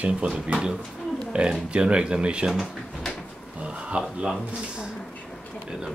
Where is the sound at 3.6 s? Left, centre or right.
Right.